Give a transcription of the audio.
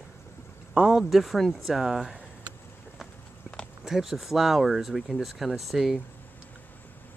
All different types of flowers we can just kind of see.